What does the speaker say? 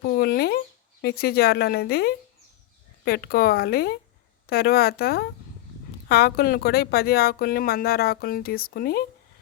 పువ్వుల్ని మిక్సీ జార్లో అనేది పెట్టుకోవాలి. తర్వాత ఆకులను కూడా ఈ 10 ఆకుల్ని మందార ఆకుల్ని తీసుకుని.